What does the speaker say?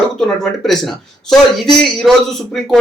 అడుగుతున్నటువంటి ప్రశ్న. సో ఇది ఈరోజు సుప్రీంకోర్టు.